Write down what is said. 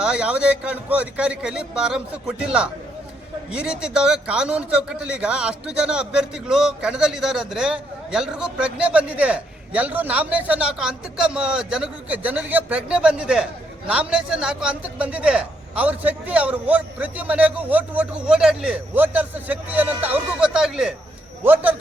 ಯಾವುದೇ ಕಾರಣಕ್ಕೂ ಅಧಿಕಾರಿ ಕೈಲಿ ಫಾರಮ್ಸ್ ಕೊಟ್ಟಿಲ್ಲ. ಈ ರೀತಿ ಇದ್ದಾಗ ಕಾನೂನು ಚೌಕಟ್ಟಲ್ಲಿ ಈಗ ಅಷ್ಟು ಜನ ಅಭ್ಯರ್ಥಿಗಳು ಕಣದಲ್ಲಿದ್ದಾರೆ ಅಂದ್ರೆ ಎಲ್ರಿಗೂ ಪ್ರಜ್ಞೆ ಬಂದಿದೆ. ಎಲ್ಲರೂ ನಾಮಿನೇಷನ್ ಹಾಕೋ ಹಂತಕ್ಕೆ ಜನರಿಗೆ ಪ್ರಜ್ಞೆ ಬಂದಿದೆ. ನಾಮಿನೇಷನ್ ಹಾಕೋ ಹಂತಕ್ಕೆ ಬಂದಿದೆ. ಅವ್ರ ಶಕ್ತಿ, ಅವ್ರ ಓಟ್ ಪ್ರತಿ ಮನೆಗೂ ಓಟ್ಗೂ ಓಡಾಡ್ಲಿ. ವೋಟರ್ಸ್ ಶಕ್ತಿ ಏನಂತ ಅವ್ರಿಗೂ ಗೊತ್ತಾಗ್ಲಿ. ವೋಟರ್.